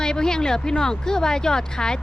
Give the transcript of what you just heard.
อยบ่แฮงแล้วพี่น้อง คือว่ายอดขาย